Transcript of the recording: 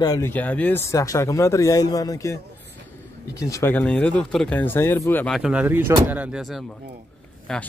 Gidravlika, ABS, yaxshi akkumulyator, yayilmaniki. Ikkinchi поколение reduktor, konditsioner, bu akkumulyatorga 3 oy garantiyasi ham bor. Yaxshi.